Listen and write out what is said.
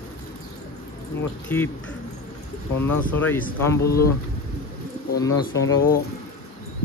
O tip. Ondan sonra İstanbullu. Ondan sonra o.